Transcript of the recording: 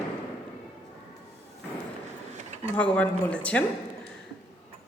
ভগবান বলেছেন।